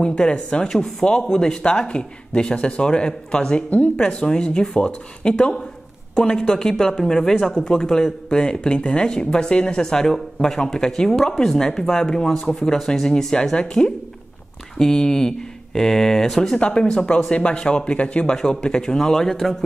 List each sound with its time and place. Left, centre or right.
0.0 s speech: left
16.5 s speech: centre
18.3 s speech: centre